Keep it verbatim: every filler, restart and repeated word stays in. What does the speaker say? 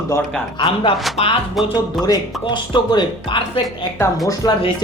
দরকার। আমরা পাঁচ বছর ধরে কষ্ট করে পারফেক্ট একটা মশলার রেসিপি।